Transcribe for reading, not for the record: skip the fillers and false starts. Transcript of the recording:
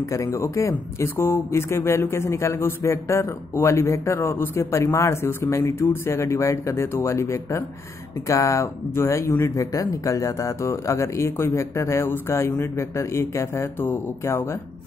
करेंगे। ओके, इसको इसके वैल्यू कैसे निकालेंगे, उस वेक्टर वाली वेक्टर और उसके परिमाण से, उसके मैग्नीट्यूड से अगर डिवाइड कर दे तो वाली वेक्टर का जो है यूनिट वेक्टर निकल जाता है। तो अगर ए कोई वेक्टर है उसका unit vector A cap है तो वो क्या होगा,